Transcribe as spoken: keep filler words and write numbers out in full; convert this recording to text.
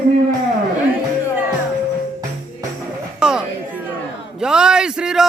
Jai Sriram.